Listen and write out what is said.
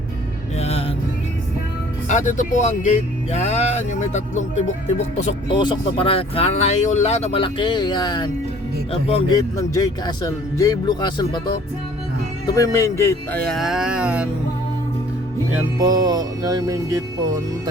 Yan. At ito po ang gate. Yan, yung may tatlong tibok-tibok, tusok-tusok na para karayola na malaki. Yan. Yan po ang gate ng J Castle. J Blue Castle ba to? Ito po yung main gate. Ayan. Ayan po. Yan yung main gate po.